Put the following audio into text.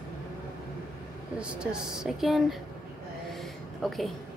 Just a second. Okay.